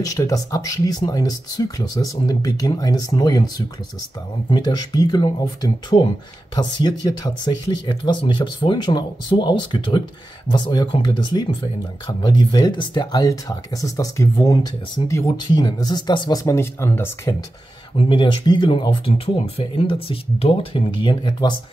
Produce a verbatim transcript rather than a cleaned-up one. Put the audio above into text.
Stellt das Abschließen eines Zykluses und den Beginn eines neuen Zykluses dar. Und mit der Spiegelung auf den Turm passiert hier tatsächlich etwas, und ich habe es vorhin schon so ausgedrückt, was euer komplettes Leben verändern kann. Weil die Welt ist der Alltag, es ist das Gewohnte, es sind die Routinen, es ist das, was man nicht anders kennt. Und mit der Spiegelung auf den Turm verändert sich dorthin gehend etwas,